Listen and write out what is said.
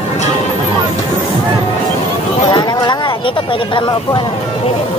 Wala na, wala nga. Dito pwede pala maupo. Ano? Pwede.